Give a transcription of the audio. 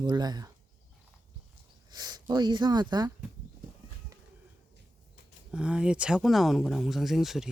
몰라요. 이상하다. 아, 얘 자고 나오는구나, 홍상생술이.